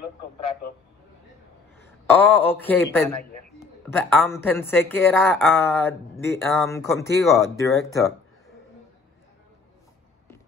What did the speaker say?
Los contratos. Oh, ok. Mi manager. Pensé que era contigo, directo.